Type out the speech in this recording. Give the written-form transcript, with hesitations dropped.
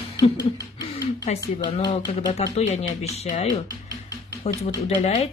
Спасибо. Но когда тату, я не обещаю. Хоть вот удаляет.